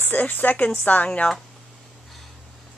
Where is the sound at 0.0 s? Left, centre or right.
Left.